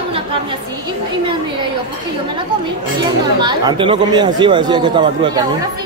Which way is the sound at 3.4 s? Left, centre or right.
Centre.